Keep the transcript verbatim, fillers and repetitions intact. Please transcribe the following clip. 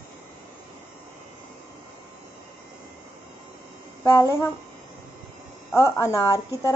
पहले हम अ अनार की तरफ।